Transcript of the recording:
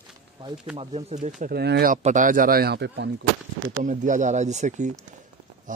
Pipe के माध्यम से देख सक रहे हैं आप, पटाया जा रहा है यहाँ पे पानी को खेतों में दिया जा रहा है, जिससे कि।